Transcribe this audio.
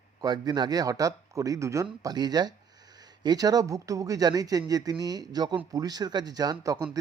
কয়েকদিন আগে হঠাৎ করেই দুজন পালিয়ে যায়। এছাড়াও ভুক্তভোগী জানিয়েছেন যে তিনি যখন পুলিশের কাছে যান তখন।